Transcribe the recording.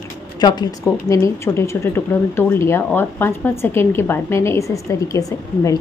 Chocolates को मैंने छोटे छोटे टुकड़ों में तोड़ लिया और 5-5 सेकंड के बाद मैंने इसे इस तरीके से मेल्ट।